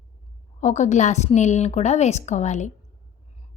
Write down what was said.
ఒక గ్లాస్ నీళ్ళని కూడా వేసుకోవాలి.